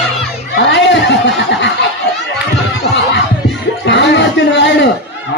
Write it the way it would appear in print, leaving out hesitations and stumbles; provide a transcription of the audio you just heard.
Rayudu. Rayudu.